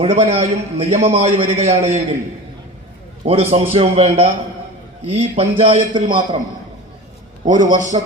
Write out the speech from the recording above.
മുഴുവനായും നിയമമായി വരികയാണ് എങ്കിൽ ഒരു സംശയവും വേണ്ട, ഈ പഞ്ചായത്തിൽ മാത്രം ഒരു വർഷ.